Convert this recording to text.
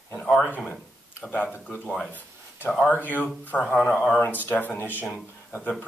An argument about the good life, to argue for Hannah Arendt's definition of the